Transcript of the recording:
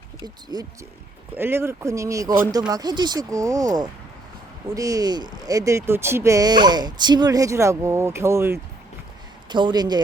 엘레그리코님이 이거 언더막 해주시고 우리 애들 또 집에 집을 해주라고 겨울에 이제.